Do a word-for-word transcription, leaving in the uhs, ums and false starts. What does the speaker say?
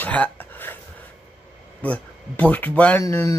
پشتبند.